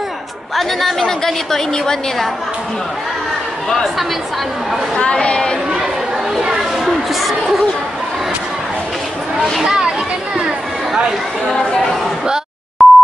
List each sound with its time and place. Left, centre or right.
0.6 s speech: centre
0.9 s a woman's voice: centre
4.9 s a woman's voice: left
6.4 s a sound: centre
7.2 s speech: centre
12.8 s busy signal: centre